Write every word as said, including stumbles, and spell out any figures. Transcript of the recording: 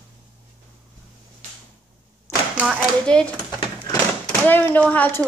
Not edited. I don't even know how to.